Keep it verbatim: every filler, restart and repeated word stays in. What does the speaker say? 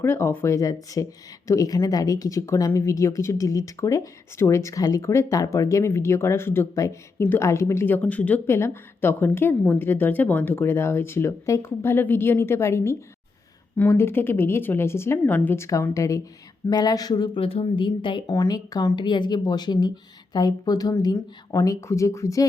করে অফ হয়ে যাচ্ছে। তো এখানে দাঁড়িয়ে কিছুক্ষণ আমি ভিডিও কিছু ডিলিট করে, স্টোরেজ খালি করে তারপর গিয়ে আমি ভিডিও করার সুযোগ পাই। কিন্তু আলটিমেটলি যখন সুযোগ পেলাম তখন গিয়ে মন্দিরের দরজা বন্ধ করে দেওয়া হয়েছিল, তাই খুব ভালো ভিডিও নিতে পারিনি। মন্দির থেকে বেরিয়ে চলে এসেছিলাম ননভেজ কাউন্টারে। মেলার শুরু প্রথম দিন, তাই অনেক কাউন্টারই আজকে বসেনি, তাই প্রথম দিন অনেক খুঁজে খুঁজে।